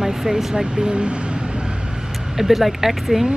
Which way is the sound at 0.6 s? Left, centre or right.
Right.